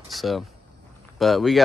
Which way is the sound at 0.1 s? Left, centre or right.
Centre.